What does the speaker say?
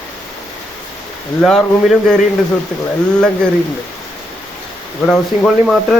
എല്ലാ റൂമിലും കയറിയിട്ടുണ്ട് സുഹൃത്തുക്കൾ, എല്ലാം കയറിയിട്ടുണ്ട്. ഇവിടെ ഹൗസിംഗ് കോളനി മാത്രമേ.